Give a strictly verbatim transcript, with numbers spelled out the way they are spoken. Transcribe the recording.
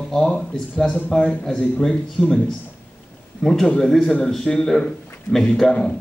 All is classified as a great humanist. Muchos le dicen el Schindler mexicano.